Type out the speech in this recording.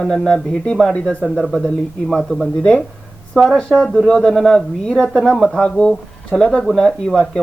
ಭೇಟಿ ಮಾಡಿದ ಸಂದರ್ಭದಲ್ಲಿ ಈ ಮಾತು ಬಂದಿದೆ. ಸ್ವಾರಸ್ಯ: ದುರ್ಯೋಧನನ ವೀರತನ ಹಾಗೂ ಛಲದ ಗುಣ ಈ ವಾಕ್ಯ.